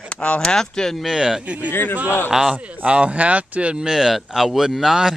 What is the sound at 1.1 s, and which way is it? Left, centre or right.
Speech, centre.